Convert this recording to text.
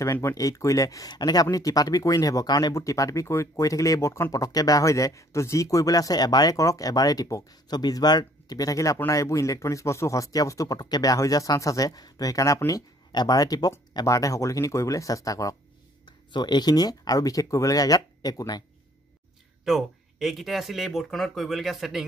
7.8 কৰিলে, এনেকৈ আপুনি টিপা টিপি কৰি নাথাকিব, কাৰণ এইবোৰ টিপা টিপি কৰি থাকিলে এই বৰ্ডখন পটককৈ বেয়া হৈ যায়। তো যি কৰিবলৈ আছে এবাৰে কৰক, এবাৰে টিপক। চ' 20 বাৰ টিপি থাকিলে আপোনাৰ এইবোৰ ইলেক্ট্ৰনিক্স বস্তু, সস্তীয়া বস্তু পটককৈ বেয়া হৈ যোৱাৰ চান্স আছে। তো সেইকাৰণে আপুনি এবাৰে টিপক, এবাৰতে সকলোখিনি কৰিবলৈ চেষ্টা কৰক। চ' এইখিনিয়ে, আৰু বিশেষ কৰিবলগীয়া ইয়াত একো নাই। তো এইকেইটাই আছিলে এই বৰ্ডখনত কৰিবলগীয়া ছেটিং।